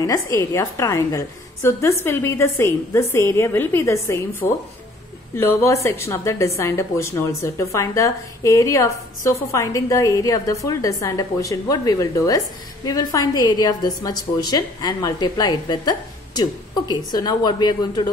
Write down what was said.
Minus area of triangle. So this will be the same. This area will be the same for lower section of the designed portion also. To find the area of, so for finding the area of the full designed portion, what we will do is, we will find the area of this much portion and multiply it with the 2. Okay, so now what we are going to do